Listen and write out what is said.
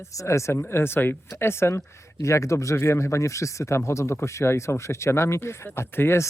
Z Essen. Słuchaj, w Essen, jak dobrze wiem, chyba nie wszyscy tam chodzą do kościoła i są chrześcijanami, Niestety. A ty.